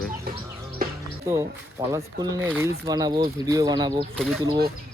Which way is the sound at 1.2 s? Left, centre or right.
Centre.